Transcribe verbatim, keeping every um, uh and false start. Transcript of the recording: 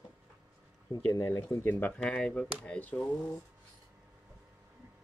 Phương trình này là phương trình bậc hai với cái hệ số.